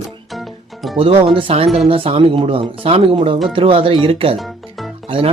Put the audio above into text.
இப்போ பொதுவாக வந்து சாயந்தரம் தான் சாமி கும்பிடுவாங்க. சாமி கும்பிடுறப்போ திருவாதிரை இருக்காது. அதனால.